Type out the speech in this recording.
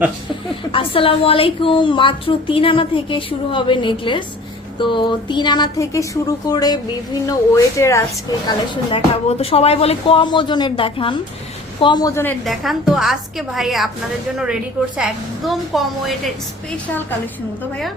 আসসালামু আলাইকুম। মাত্র 3 আনা থেকে শুরু হবে নেকলেস। তো 3 আনা থেকে শুরু করে বিভিন্ন ওয়েটের আজকে কালেকশন দেখাবো। তো সবাই বলে কম ওজনের দেখান, কম ওজনের দেখান। তো আজকে ভাই আপনাদের জন্য রেডি করছে একদম কম ওয়েটের স্পেশাল কালেকশন। তো ভাইয়া?